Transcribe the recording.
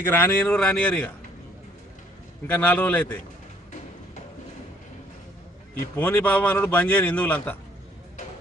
రానియను రానియరు. ఇక ఇంకా 4 రోజులు అయితే ఈ పోనీ పాపం అనుడు బంద్ చేయరు హిందువులంతా.